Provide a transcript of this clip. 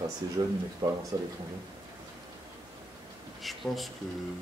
Assez jeune, une expérience à l'étranger? Je pense que.